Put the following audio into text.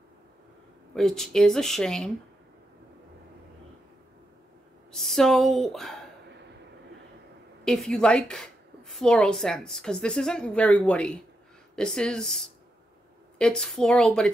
which is a shame. So if you like floral scents, because this isn't very woody. It's floral, but it's